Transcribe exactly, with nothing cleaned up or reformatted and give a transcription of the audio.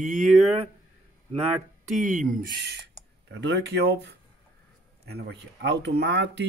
Hier naar Teams. Daar druk je op en dan word je automatisch.